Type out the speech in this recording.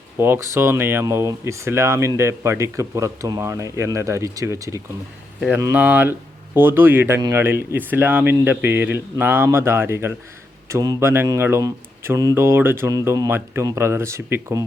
POCSO നിയമവും ഇസ്ലാമിന്റെ പടിക്ക് പുറത്തുമാണ് എന്ന് ധരിച്ചു വച്ചിരിക്കുന്നു. എന്നാൽ പൊതു ഇടങ്ങളിൽ ഇസ്ലാമിന്റെ പേരിൽ നാമധാരികൾ ചുംബനങ്ങളും ചുണ്ടോട് ചുണ്ടും മറ്റും പ്രദർശിപ്പിക്കുമ്പോൾ.